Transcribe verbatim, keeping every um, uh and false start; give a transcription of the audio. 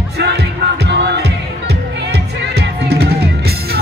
Turning my morning into dancing.